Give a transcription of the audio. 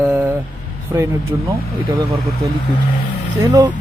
ফ্রেনের জন্য এটা ব্যবহার করতে হয় লিকুইড। হলো।